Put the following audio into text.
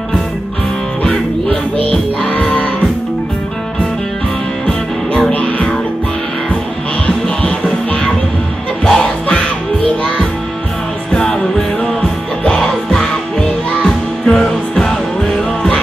It's not liquid love. No doubt about it, and never doubt it. The girl's got rhythm. Girl's got a rhythm. The girl's got rhythm. Girl's got a rhythm.